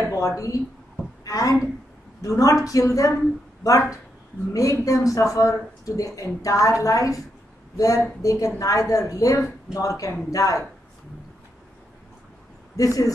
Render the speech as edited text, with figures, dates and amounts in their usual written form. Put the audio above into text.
Body and do not kill them, but make them suffer to their entire life where they can neither live nor can die. This is